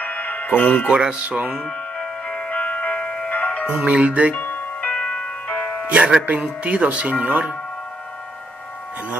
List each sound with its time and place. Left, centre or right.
0.0 s music: left
0.9 s music: centre
1.6 s music: centre
3.7 s speech: right
4.3 s music: left
4.9 s music: left
5.9 s speech: right